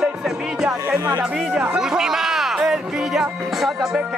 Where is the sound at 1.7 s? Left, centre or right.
Centre.